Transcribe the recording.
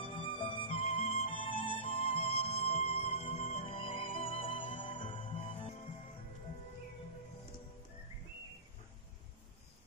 (no speech)